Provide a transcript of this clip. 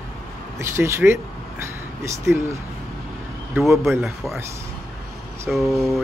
Exchange rate is still doable lah for us. So.